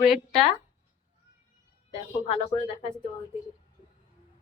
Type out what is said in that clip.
ব্রেডটা দেখো, ভালো করে দেখাচ্ছি তোমাদের দিকে।